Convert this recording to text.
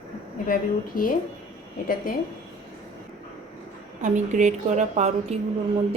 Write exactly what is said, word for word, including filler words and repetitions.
এভাবে উঠিয়ে এটাতে আমি গ্রেট করা পাউরুটিগুলোর মধ্যে।